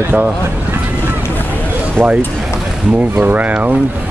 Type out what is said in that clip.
Take a slight move around.